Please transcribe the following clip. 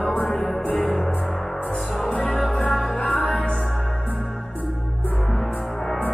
Where you've been. So in a paradise.